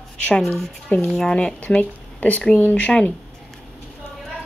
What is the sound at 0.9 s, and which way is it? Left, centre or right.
Speech, left.